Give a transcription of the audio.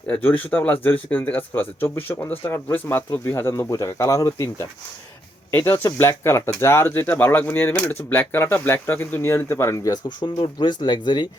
জরি সুতা প্লাস জরি সিকোয়েন্সের কাজ করা আছে। 2450 টাকার ড্রেস মাত্র 2090 টাকা। কালার হবে তিনটা। এটা হচ্ছে ব্ল্যাক কালারটা, যার যেটা ভালো লাগবে নিয়ে নেবেন। এটা হচ্ছে ব্ল্যাক কালারটা, ব্ল্যাকটা কিন্তু নিয়ে নিতে পারেন ভিউয়ার্স। খুব সুন্দর ড্রেস, লাক্সারি।